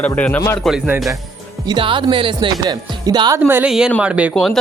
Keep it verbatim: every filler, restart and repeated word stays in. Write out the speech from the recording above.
ಬಟನ್ನ ಮಾಡ್ಕೊಳ್ಳಿ ಸ್ನೇಹಿತರೆ. ಇದಾದಮೇಲೆ ಸ್ನೇಹಿತರೆ, ಇದಾದಮೇಲೆ ಏನು ಮಾಡಬೇಕು ಅಂತ.